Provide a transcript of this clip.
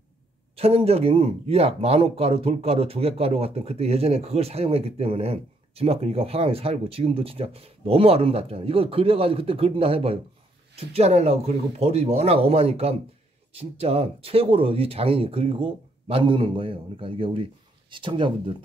천연적인 유약, 만옥가루, 돌가루, 조갯가루 같은 그때 예전에 그걸 사용했기 때문에 지만큼 이거 화강이 살고 지금도 진짜 너무 아름답잖아요. 이걸 그려가지고 그때 그린다 해봐요. 죽지 않으려고. 그리고 벌이 워낙 엄하니까 진짜 최고로 이 장인이 그리고 만드는 거예요. 그러니까 이게 우리 시청자분들.